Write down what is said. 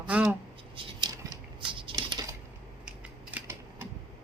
เฮา